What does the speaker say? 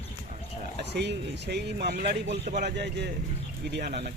আচ্ছা, আর সেই মামলারই বলতে পারা যায় যে ইডি আনা নাকি?